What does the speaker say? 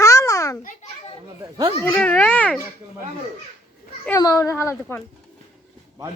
Haaland. ওরে রে। এ মা, ওরে হালাতে পান।